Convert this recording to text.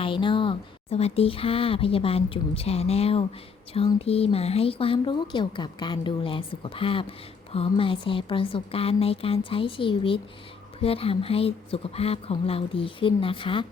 ายนอก สวัสดีค่ะ พยาบาลจุ๋ม Channel ช่องที่มาให้ความรู้เกี่ยวกับการดูแลสุขภาพ พร้อมมาแชร์ประสบการณ์ในการใช้ชีวิต เพื่อทำให้สุขภาพของเราดีขึ้นนะคะ